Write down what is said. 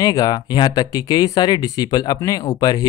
बनेगा। यहाँ तक कि कई सारे डिसिपल अपने ऊपर ही।